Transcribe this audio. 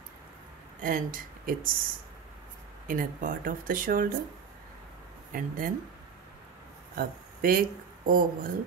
And its inner part of the shoulder, and then a big oval.